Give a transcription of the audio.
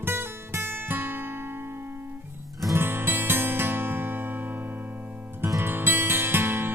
(no speech)